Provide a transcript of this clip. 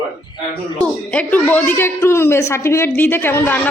একটু বৌদিকে একটু সার্টিফিকেট দিতে কেমন রান্না।